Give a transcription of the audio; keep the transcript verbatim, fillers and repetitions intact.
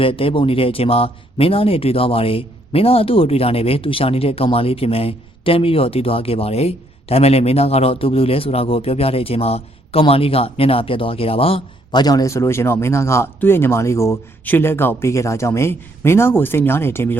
သဲပုံနေတဲ့အချိန်မှာမင်းသားနဲ့တွေ့သွားပါတယ်။မင်းသားကသူ့ကိုတွေ့တာနဲ့ပဲသူရှာနေတဲ့ကောင်မလေးဖြစ်မှန်းတန်းပြီးတော့သိသွားခဲ့ပါတယ်။ဒါပေမဲ့လည်းမင်းသားကတော့သူဘယ်သူလဲဆိုတာကိုပြောပြတဲ့အချိန်မှာကောင်မလေးကမျက်နှာပျက်သွားခဲ့တာပါ။ဘာကြောင့်လဲဆိုလို့ရှိရင်တော့မင်းသားကသူ့ရဲ့ညီမလေးကိုရွှေလက်ကောက်ပေးခဲ့တာကြောင့်ပဲမင်းသားကိုစိတ်များတယ်ထင်ပြီး